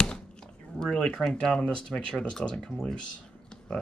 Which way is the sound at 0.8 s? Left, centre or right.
Centre.